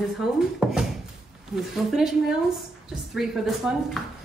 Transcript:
His home, his full finishing nails, just 3 for this one.